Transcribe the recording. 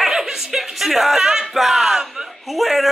She has a bath. Who ate her?